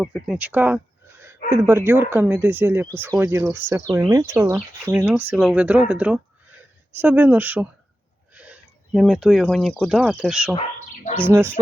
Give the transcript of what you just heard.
Квітничка, під бордюрками, де зілля посходило, все повимітувала, виносила у ведро, ведро. Все виношу. Не мету його нікуди, а те, що знесло.